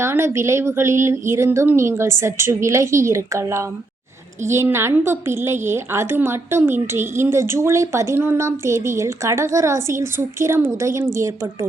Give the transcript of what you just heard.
விளைவுகளில் இருந்தும் நீங்கள் சற்று விலகி இருக்கலாம். என் அன்பு பிள்ளையே, அது மட்டுமின்றி இந்த ஜூலை 11ஆம் தேதியில் கடக ராசியில் சுக்கிரன் உதயம் ஏற்பட்டுள்ளார்.